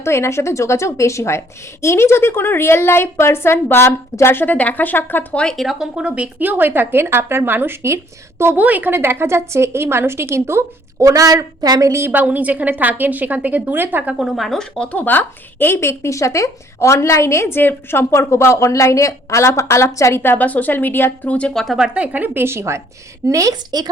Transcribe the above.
এনার সাথে যোগাযোগ বেশি হয়। ইনি যদি কোনো real life person বা যার সাথে দেখা সাক্ষাৎ হয় এরকম কোনো ব্যক্তিও হয়ে থাকেন আপনার মানুষটির, তবুও এখানে দেখা যাচ্ছে এই মানুষটি কিন্তু ওনার ফ্যামিলি বা উনি যেখানে থাকেন সেখান থেকে দূরে থাকা কোনো মানুষ, অথবা এই ব্যক্তির সাথে অনলাইনে যে সম্পর্ক বা অনলাইনে আলাপচারিতা বা সোশ্যাল মিডিয়ার থ্রু যে কথাবার্তা এখানে বেশি হয়। নেক্সট।